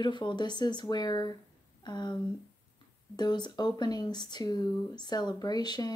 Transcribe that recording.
Beautiful. This is where those openings to celebration.